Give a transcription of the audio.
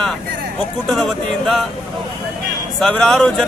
ಒಕ್ಕೂಟದ ವತಿಯಿಂದ ಸಾವಿರಾರು ಜನ.